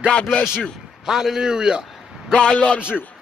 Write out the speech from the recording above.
God bless you. Hallelujah. God loves you.